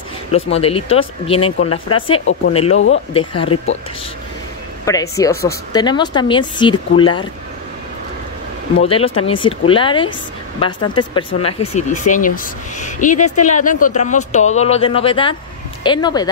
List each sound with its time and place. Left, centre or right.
0.3 s a woman's voice: centre
1.6 s speech: left
2.0 s a woman's voice: centre
4.8 s a woman's voice: centre
8.8 s a woman's voice: centre